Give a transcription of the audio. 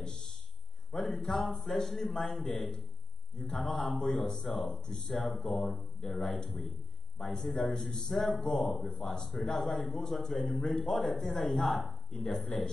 When you become fleshly minded, you cannot humble yourself to serve God the right way. But he says that we should serve God with our spirit. That's why he goes on to enumerate all the things that he had in the flesh.